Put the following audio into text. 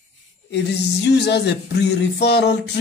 It is used as a pre-referral.